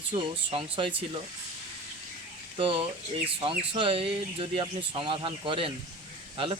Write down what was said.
কিছু সংশয় ছিল, তো এই সংশয়ের যদি আপনি সমাধান করেন তাহলে।